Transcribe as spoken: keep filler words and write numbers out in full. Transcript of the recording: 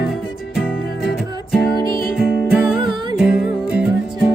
লুকোচুরি গো লুকোচুরি।